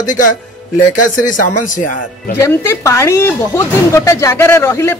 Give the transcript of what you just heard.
ସାମ୍ବାଦିକା ଲେଖାଶ୍ରୀ ସାମନ୍ତସିଂହାର। ଯେମିତି ପାଣି ବହୁତ ଦିନ ଗୋଟେ ଜାଗାରେ ରହିଲେ।